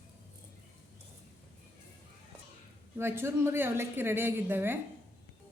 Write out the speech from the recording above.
ಇವಾಗ ಚುರುಮುರಿ ಅವಲಕ್ಕಿ ರೆಡಿಯಾಗಿದ್ದಾವೆ.